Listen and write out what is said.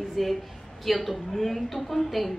Dizer que eu tô muito contente.